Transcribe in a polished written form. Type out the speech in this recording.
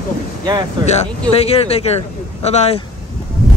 Yes, sir. Yeah. Thank you. Take care, take care. Bye-bye.